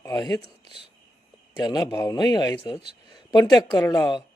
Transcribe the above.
आहेतच, त्यांना भावनाही आहेतच, पण त्या करडा.